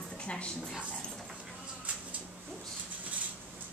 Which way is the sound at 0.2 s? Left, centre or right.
Left.